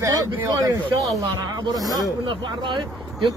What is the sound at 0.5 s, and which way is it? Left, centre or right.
Speech, right.